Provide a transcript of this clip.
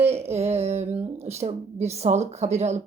İşte bir sağlık haberi alıp